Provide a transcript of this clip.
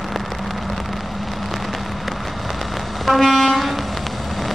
(no speech)